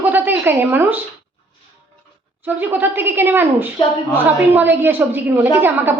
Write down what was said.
কোথা থেকে কেনে মানুষ? সবজি কোথা থেকে কেনে মানুষ? শপিং মলে গিয়ে সবজি কিনবো নাকি জামা কাপড়?